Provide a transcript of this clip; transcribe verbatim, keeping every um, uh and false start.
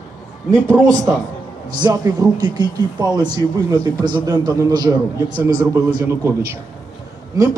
Не просто взяти в руки кийки, палиці і вигнати президента ненажеру, як це ми зробили з Януковичем. Не.